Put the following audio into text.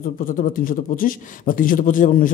বা 325 বা 325 এবং 900।